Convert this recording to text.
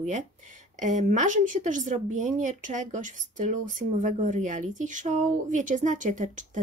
Marzy mi się też zrobienie czegoś w stylu simowego reality show. Wiecie, znacie te